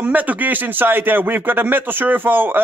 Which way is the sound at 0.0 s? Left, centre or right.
Right.